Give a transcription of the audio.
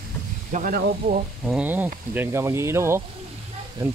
Diyan ka nakaupo, oh. Diyan ka magiinom, oh. Yan.